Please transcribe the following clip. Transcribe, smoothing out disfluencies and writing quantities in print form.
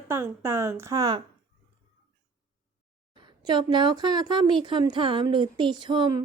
ต่างๆ ค่ะ จบแล้วค่ะ ถ้ามีคำถามหรือติชม